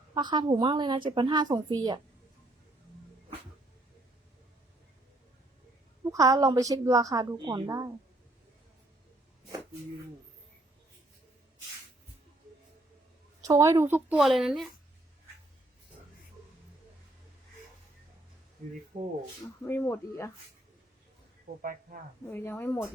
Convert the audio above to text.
ราคาถูกมากเลยนะ7,500ส่งฟรีอะลูกค้าลองไปเช็คราคาดูก่อนได้ EU โชว์ให้ดูทุกตัวเลยนะเนี่ย Uniqlo อ่ะไม่หมดอีกอ่ะ โคไปข้าง เออยังไม่หมด